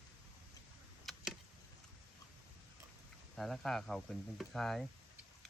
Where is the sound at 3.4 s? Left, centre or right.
Centre.